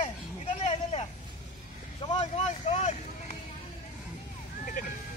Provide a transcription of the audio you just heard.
इधर ले, इधर ले। Come on, come on, come on.